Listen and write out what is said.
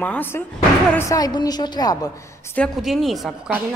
Masă, fără să aibă nicio treabă. Stă cu Denisa, cu care